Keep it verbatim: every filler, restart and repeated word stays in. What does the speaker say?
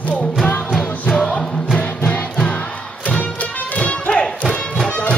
嘿，大家。